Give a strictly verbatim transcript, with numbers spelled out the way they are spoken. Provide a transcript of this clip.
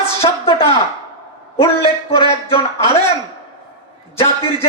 শব্দটা উল্লেখ করে একজন আলেম জাতির যে।